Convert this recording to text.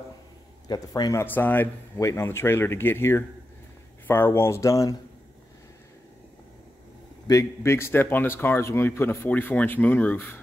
Got the frame outside, waiting on the trailer to get here. Firewall's done. Big, big step on this car is we're going to be putting a 44-inch moonroof.